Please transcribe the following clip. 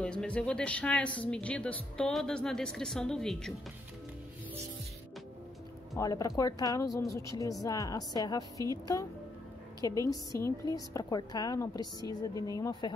Mas eu vou deixar essas medidas todas na descrição do vídeo. Olha, para cortar nós vamos utilizar a serra fita, que é bem simples para cortar, não precisa de nenhuma ferramenta.